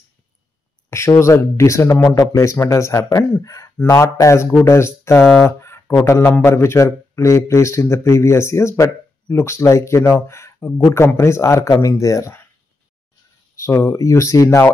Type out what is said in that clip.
Shows a decent amount of placement has happened, not as good as the total number which were placed in the previous years, but looks like, you know, good companies are coming there. So you see now